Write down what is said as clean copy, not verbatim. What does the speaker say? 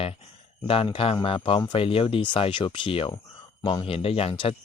ด้านข้างมาพร้อมไฟเลี้ยวดีไซน์โฉบเฉี่ยว มองเห็นได้อย่างชัด